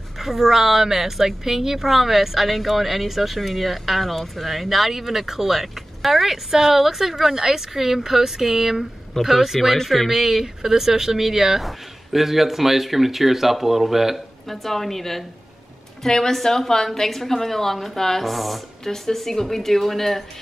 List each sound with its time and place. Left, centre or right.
0.2 s speech: centre
14.5 s a woman's voice: centre
18.3 s speech: centre
18.9 s a woman's voice: centre